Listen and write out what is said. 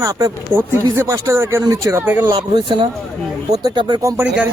আপনি প্রতি পিসে 5 টাকা করে কেন নিচ্ছেন? আপনার এখানে লাভ রয়েছে না? প্রত্যেকটা আপনার কোম্পানি গাড়ি।